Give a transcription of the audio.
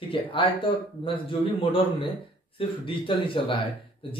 ठीक है, आज तक तो जो भी मॉडर्न में सिर्फ डिजिटल ही चल रहा है। तो।